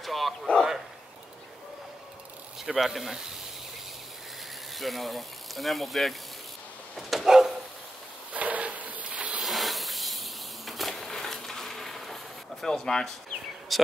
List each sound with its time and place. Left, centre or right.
0.0 s a sound: centre
2.6 s speech: centre
4.7 s speech: centre
7.0 s bow-wow: centre
8.3 s a sound: right
9.4 s insect: centre
12.6 s speech: centre
13.7 s speech: centre